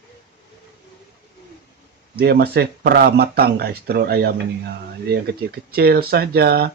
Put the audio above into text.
Dia masih pramatang guys telur ayam ini. Dia yang kecil-kecil saja.